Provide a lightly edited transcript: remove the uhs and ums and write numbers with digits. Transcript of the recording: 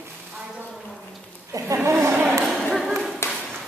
I don't know what I'm doing.